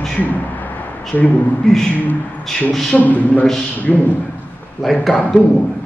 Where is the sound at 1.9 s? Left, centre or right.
Centre.